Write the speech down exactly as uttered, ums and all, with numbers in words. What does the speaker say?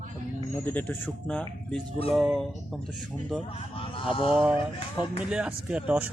নদীটা একটু শুকনা, বীজগুলো অত্যন্ত সুন্দর, আবহাওয়া সব মিলে আজকে একটা।